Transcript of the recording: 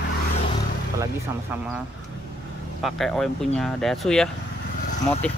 Apalagi sama-sama pakai OM punya Daihatsu ya. Motif.